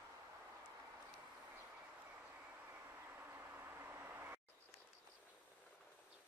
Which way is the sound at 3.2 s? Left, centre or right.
Right.